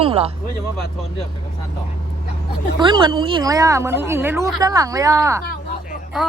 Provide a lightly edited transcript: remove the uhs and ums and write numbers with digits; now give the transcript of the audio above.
เหรอ เฮ้ยจะมาบาทอนเลือกกับซันดอก เฮ้ยเหมือนอุ๋งอิงเลยอ่ะ เหมือนอุ๋งอิงในรูปด้านหลังเลยอ่ะ เอ